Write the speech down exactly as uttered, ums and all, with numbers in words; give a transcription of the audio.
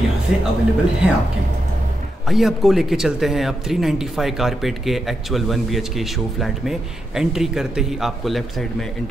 यहाँ से अवेलेबल हैं आपके लिए। आइए आपको लेके चलते हैं अब तीन सौ पचानवे कारपेट के actual one B H K show flat में। एंट्री करते ही आपको लेफ्ट साइड में।